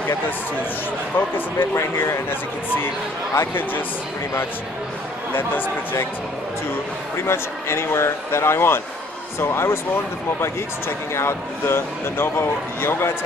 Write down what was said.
Get this to focus a bit right here, and as you can see, I can just pretty much let this project to pretty much anywhere that I want. So I was Roland with Mobile Geeks checking out the Lenovo Yoga.